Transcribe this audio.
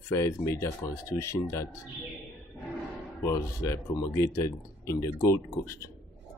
First major constitution that was promulgated in the Gold Coast.